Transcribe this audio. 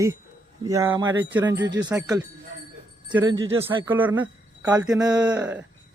या माझ्या चिरंजीवची सायकल, चिरंजीवच्या सायकलवरनं काल तिनं.